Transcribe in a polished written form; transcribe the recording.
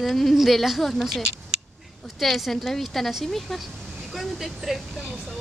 De las dos, no sé. Ustedes se entrevistan a sí mismas. ¿Y cuándo te entrevistamos a vos?